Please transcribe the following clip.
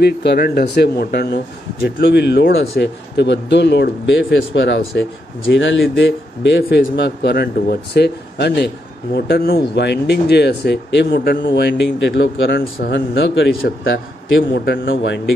બી current હશે મોટરનો, જેટલો બી load હશે તે બધો લોડ બે ફેઝ પર આવશે, જેના લીધે બે ફેઝમાં કરંટ વધશે અને મોટરનું વાઇન્ડિંગ જે હશે એ મોટરનું વાઇન્ડિંગ તેટલો કરંટ સહન ન કરી શકતા તે મોટરનું વાઇન્ડિંગ.